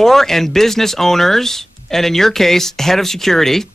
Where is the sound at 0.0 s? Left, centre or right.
Centre.